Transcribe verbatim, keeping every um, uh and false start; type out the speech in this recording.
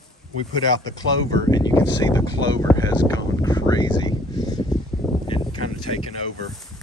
We put out the clover, and you can see the clover has gone crazy and kind of taken over.